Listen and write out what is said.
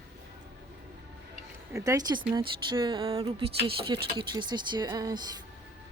Dajcie znać, czy lubicie świeczki, czy jesteście